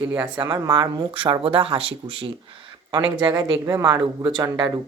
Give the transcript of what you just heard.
আসে। আমার মার মুখ সর্বদা হাসি খুশি। অনেক জায়গায় দেখবে মার উগ্রচণ্ডা রূপ।